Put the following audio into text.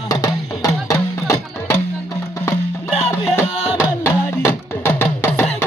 Lafiya malladi. Sai.